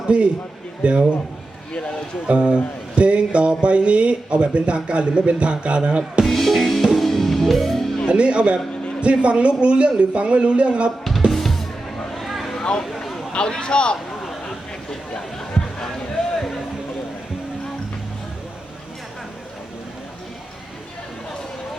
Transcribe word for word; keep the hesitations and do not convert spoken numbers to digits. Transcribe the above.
พี่เดี๋ยว เอ่อเพลงต่อไปนี้เอาแบบเป็นทางการหรือไม่เป็นทางการนะครับ อันนี้เอาแบบที่ฟังนุกรู้เรื่องหรือฟังไม่รู้เรื่องครับ เอา เอาที่ชอบ